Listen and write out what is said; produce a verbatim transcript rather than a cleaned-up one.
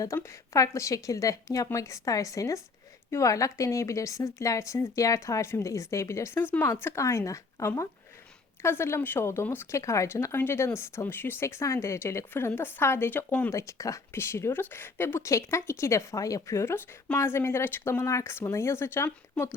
Farklı şekilde yapmak isterseniz yuvarlak deneyebilirsiniz. Dilerseniz diğer tarifimi de izleyebilirsiniz. Mantık aynı ama hazırlamış olduğumuz kek harcını önceden ısıtılmış yüz seksen derecelik fırında sadece on dakika pişiriyoruz ve bu kekten iki defa yapıyoruz. Malzemeleri açıklamalar kısmına yazacağım. Mutlaka